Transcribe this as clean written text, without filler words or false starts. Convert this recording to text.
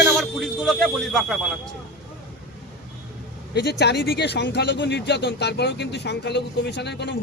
আমার পুলিশগুলোকে বলির বাকরা বানাচ্ছে। এই যে চারিদিকে সংখ্যালঘু নির্যাতন, তারপরেও কিন্তু সংখ্যালঘু কমিশনের কোনো।